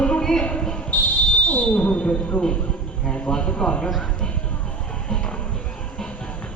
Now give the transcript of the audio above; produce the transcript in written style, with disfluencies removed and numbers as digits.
ลูกนี้ โอ้โหเป็นลูกแหกบอลซะก่อนครับ